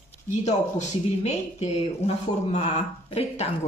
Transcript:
Gli do possibilmente una forma rettangolare.